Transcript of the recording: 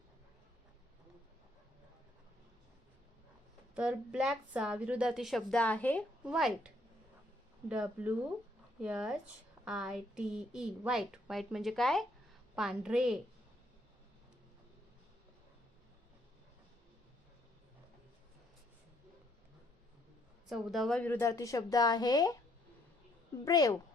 तर ब्लॅकचा विरुद्धार्थी शब्द आहे white. WHITE, white. White म्हणजे काय? पांढरे. 14वा विरुद्धार्थी शब्द आहे ब्रेव.